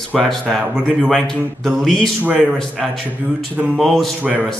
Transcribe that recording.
Scratch that. We're going to be ranking the least rarest attribute to the most rarest